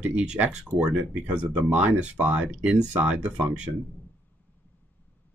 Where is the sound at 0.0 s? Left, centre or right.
Centre.